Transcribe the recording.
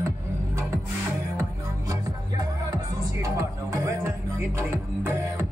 Associate Partner, Wetton, Italy.